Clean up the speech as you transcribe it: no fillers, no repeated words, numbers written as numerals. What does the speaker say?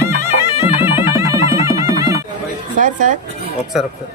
Sir sir. ఒకసారి ఒకసారి.